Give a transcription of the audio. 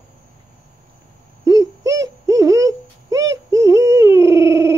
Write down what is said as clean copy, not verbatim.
(no speech)